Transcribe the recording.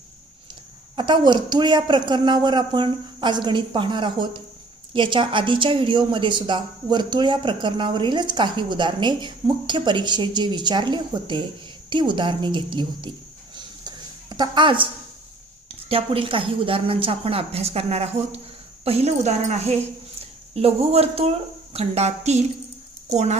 आता वर्तुळ या प्रकरणावर आपण आज गणित पाहणार आहोत. याच्या आधीच्या व्हिडिओमध्ये सुद्धा वर्तुळ या प्रकरणावरीलच काही उदाहरणे मुख्य परीक्षेत जे विचारले होते ती उदाहरणे घेतली होती. आता आज त्यापुढील काही उदाहरणांचा आपण अभ्यास करणार आहोत. पहिलं उदाहरण आहे लघुवर्तुळ खंडातील कोणा.